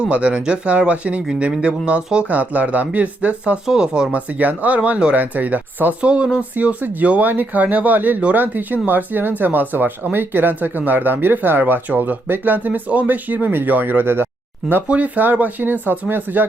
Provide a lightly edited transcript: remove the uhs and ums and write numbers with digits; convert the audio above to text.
Ayrılmadan önce Fenerbahçe'nin gündeminde bulunan sol kanatlardan birisi de Sassuolo forması giyen Armand Llorente'ydi. Sassuolo'nun CEO'su Giovanni Carnevali, Llorente için Marsilya'nın teması var ama ilk gelen takımlardan biri Fenerbahçe oldu. Beklentimiz 15-20 milyon euro dedi. Napoli, Fenerbahçe'nin satmaya sıcak